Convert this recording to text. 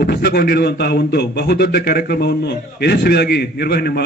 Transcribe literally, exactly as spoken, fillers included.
ಪುಸ್ತಕವನ್ನು ನೀಡುವಂತಹ ಒಂದು ಬಹುದೊಡ್ಡ ಕಾರ್ಯಕ್ರಮವನ್ನು ಯಶಸ್ವಿಯಾಗಿ ನಿರ್ವಹಣೆ.